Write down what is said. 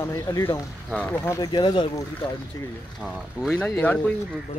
Ali town, हाँ। वहाँ पे 11,000 वोट की तार नीचे गई है। हाँ, तो वही ना यार, कोई।